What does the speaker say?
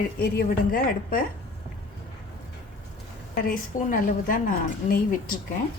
எரிய விடுங்க அடுப்பை. அரை ஸ்பூன் அளவு தான் நான் நெய் விட்டுருக்கேன்.